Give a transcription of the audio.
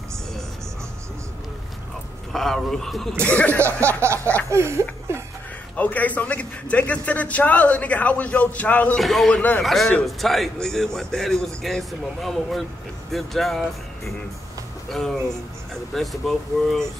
Pyro. Okay, so nigga, take us to the childhood, nigga. How was your childhood growing up, My shit was tight, nigga. My daddy was a gangster. My mama worked a good job. I had the best of both worlds.